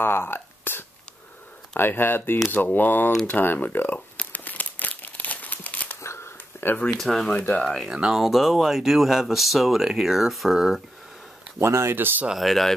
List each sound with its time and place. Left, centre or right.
0.0 s a sound: left
1.8 s speech: left
4.2 s crumpling: left
6.0 s a sound: left
7.0 s speech: centre
7.2 s speech: left
7.6 s speech: centre
7.9 s speech: centre
11.6 s speech: right
12.4 s speech: centre